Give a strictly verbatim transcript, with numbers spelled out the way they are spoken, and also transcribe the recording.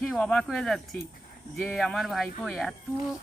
অবাক হয়ে যাচ্ছি যে আমার ভাইপো এত।